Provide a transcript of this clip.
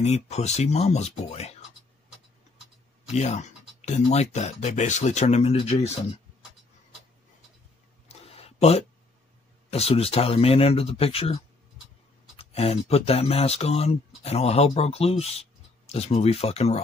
Pussy mama's boy. Yeah, didn't like that. They basically turned him into Jason. But as soon as Tyler Mane entered the picture and put that mask on and all hell broke loose, this movie fucking rocked.